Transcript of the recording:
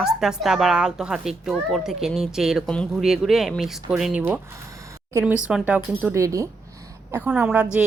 আস্তে আস্তে আবার আলতো হাতে একটু উপর থেকে নিচে এরকম ঘুরিয়ে ঘুরিয়ে মিক্স করে নিব। কেকের মিশ্রণটাও কিন্তু রেডি। এখন আমরা যে